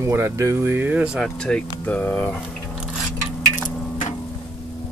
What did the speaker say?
What I do is I take the